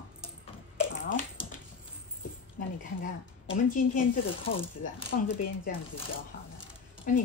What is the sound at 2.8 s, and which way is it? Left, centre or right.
A woman's voice, left.